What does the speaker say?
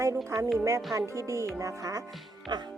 ลูกค้ามีแม่พันธุ์ที่ดีนะคะอ่ะ